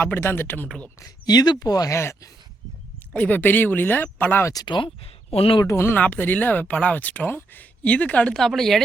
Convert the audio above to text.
அப்படி தான் திட்டமிட்டிருக்கோம். இது போக இப்போ பெரிய குழியில் பலா வச்சுட்டோம். ஒன்று விட்டு ஒன்று 40 அடியில் பலா வச்சுட்டோம். இதுக்கு அடுத்தாப்புல.